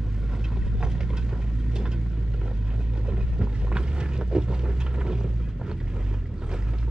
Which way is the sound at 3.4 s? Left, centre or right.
Right.